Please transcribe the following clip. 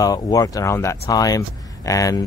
Worked around that time, and